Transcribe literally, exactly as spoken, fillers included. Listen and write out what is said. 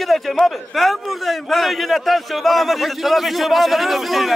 Gideceğim abi. Ben buradayım ben. Bunu yöneten şube amiriydi. Trafik şube amiriydi bizi.